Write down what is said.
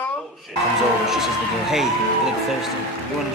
Comes over, she says to the girl, "Hey, you look thirsty. You want to